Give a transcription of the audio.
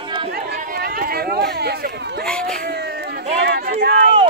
Vamos, Ciro!